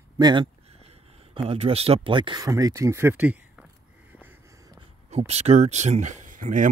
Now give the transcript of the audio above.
Man, dressed up like from 1850. Hoop skirts and man.